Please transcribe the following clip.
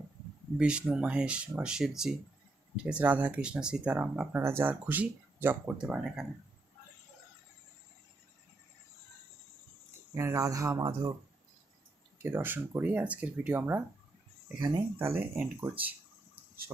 বিষ্ণু, মহেশ বা শিবজি, ঠিক আছে, রাধা কৃষ্ণ, সীতারাম, আপনারা যার খুশি জপ করতে পারেন এখানে। এখানে রাধা মাধবকে দর্শন করিয়ে আজকের ভিডিও আমরা এখানেই তাহলে এন্ড করছি।